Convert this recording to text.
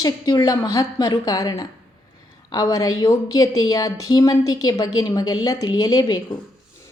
ಶಕ್ತಿಯುಳ್ಳ ಮಹಾತ್ಮರು ಕಾರಣ. ಅವರ ಯೋಗ್ಯತೆಯ ಧೀಮಂತಿಕೆ ಬಗ್ಗೆ ನಿಮಗೆಲ್ಲ ತಿಳಿಯಲೇಬೇಕು.